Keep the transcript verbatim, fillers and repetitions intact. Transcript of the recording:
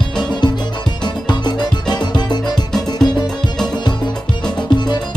(no speech)